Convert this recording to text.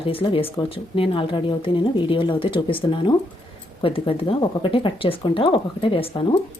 కర్రీస్లో వేసుకోవచ్చు. నేను ఆల్రెడీ అయితే నేను వీడియోలో అయితే చూపిస్తున్నాను. కొద్ది కొద్దిగా ఒక్కొక్కటే కట్ చేసుకుంటా ఒక్కొక్కటే వేస్తాను.